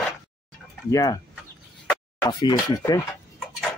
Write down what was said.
Ya. Así es usted.